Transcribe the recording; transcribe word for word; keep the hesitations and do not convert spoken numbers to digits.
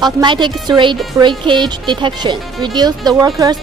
Automatic thread breakage detection reduce the workers'